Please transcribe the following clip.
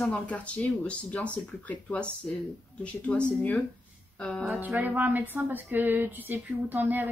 Dans le quartier, ou aussi bien c'est le plus près de toi, c'est de chez toi, c'est mieux. Voilà, tu vas aller voir un médecin parce que tu sais plus où t'en es avec.